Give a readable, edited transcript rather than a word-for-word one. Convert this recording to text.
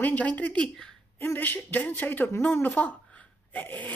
Engine 3D. E invece Giant Sator non lo fa.